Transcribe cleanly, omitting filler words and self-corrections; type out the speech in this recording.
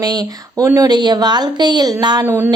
உன்னுடைய வாழ்க்கையில் நான் உன்னை.